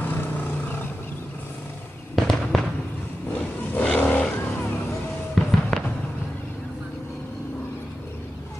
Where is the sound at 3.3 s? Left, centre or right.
Centre.